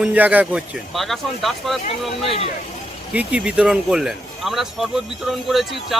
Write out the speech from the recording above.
কোন জায়গায় করছেন? বাগাসন দাসপাড়া সংলগ্ন এরিয়ায়। কি কি বিতরণ করলেন? আমরা শরবত বিতরণ করেছি, চা।